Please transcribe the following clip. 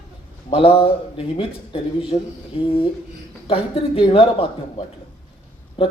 मला नेहमीच टेलिव्हिजन हे काहीतरी देणारं माध्यम वाटलं.